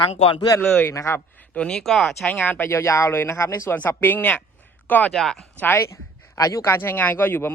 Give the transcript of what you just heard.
พังก่อนเพื่อนเลยนะครับ ตัวนี้ก็ใช้งานไปยาวๆเลยนะครับ ในส่วนสปริงเนี่ยก็จะใช้อายุการใช้งานก็อยู่ประ